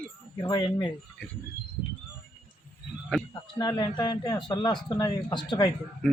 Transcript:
28. లక్షణాలు ఏంటంటే సొల్లాస్తున్నది ఫస్ట్కి అయితే.